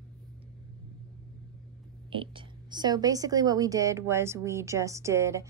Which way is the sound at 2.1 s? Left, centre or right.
Centre.